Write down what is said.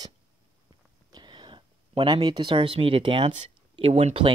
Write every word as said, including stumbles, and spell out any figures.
When I made this Ars Media dance, it wouldn't play.